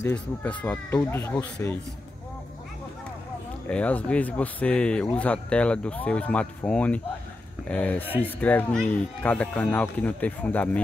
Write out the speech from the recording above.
Agradeço, pessoal, a todos vocês. Às vezes você usa a tela do seu smartphone, se inscreve em cada canal que não tem fundamento.